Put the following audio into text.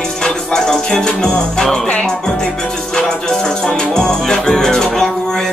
These niggas like I'm Kendrick Nunn. Okay. My birthday bitches lit, I just turned 21. You feel me? Block red.